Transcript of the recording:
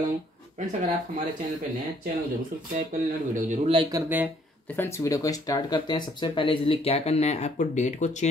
Friends, अगर आप हमारे चैनल पर नए चैनल जरूर सब्सक्राइब कर लें और वीडियो जरूर लाइक कर दें। तो फ्रेंड्स, वीडियो को स्टार्ट करते हैं। सबसे पहले इजीली क्या करना है, आपको डेट को चेंज।